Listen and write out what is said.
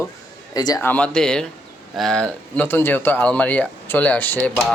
এই যে আমাদের নতুন যেহেতু আলমারি চলে আসে বা।